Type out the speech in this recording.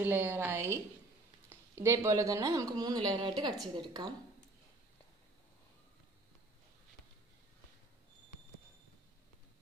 ലെയറായി. ഇതേപോലെ തന്നെ നമുക്ക് 3 ലെയറായിട്ട് കട്ട് ചെയ്തെടുക്കാം.